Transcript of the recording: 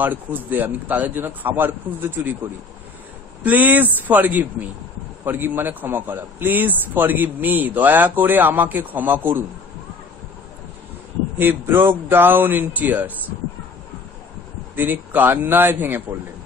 খুঁজতে, আমি তাদের জন্য খাবার খুঁজতে চুরি করি। Please forgive me. Forgive মানে ক্ষমা করা। Please forgive me, দয়া করে আমাকে ক্ষমা করুন। He broke down in tears. তিনি কান্নায় ভেঙে পড়লেন।